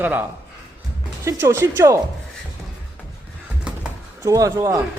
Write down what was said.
가라. 10초, 10초. 좋아, 좋아.